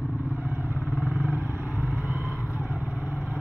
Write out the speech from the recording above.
(no speech)